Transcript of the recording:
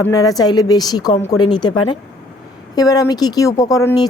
আপনারা চাইলে বেশি কম করে নিতে পারেন। এবার আমি কি কি উপকরণ নিয়ে।